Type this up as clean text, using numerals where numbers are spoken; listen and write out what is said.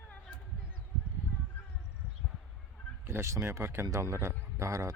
İlaçlama yaparken dallara daha rahat.